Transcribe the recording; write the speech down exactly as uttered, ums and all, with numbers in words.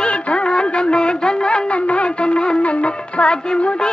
झांझन झननन झननन बाजे मुरी।